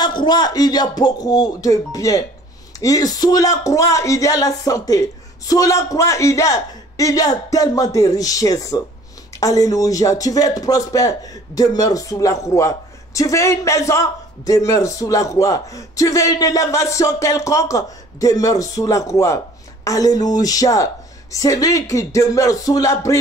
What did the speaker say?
Croix, il y a beaucoup de biens. Et sous la croix, il y a la santé. Sous la croix, il y a tellement de richesses. Alléluia. Tu veux être prospère, demeure sous la croix. Tu veux une maison, demeure sous la croix. Tu veux une élévation quelconque, demeure sous la croix. Alléluia. C'est lui qui demeure sous l'abri.